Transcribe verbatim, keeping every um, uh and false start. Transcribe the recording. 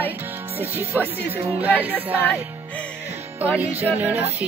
Se ci fossi tu meglio sai, ogni giorno è una.